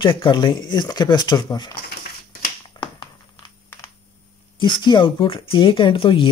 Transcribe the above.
Check कर लें इस कैपेसिटर पर, इसकी आउटपुट एक एंड तो ये।